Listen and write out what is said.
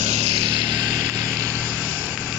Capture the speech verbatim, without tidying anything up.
(no speech)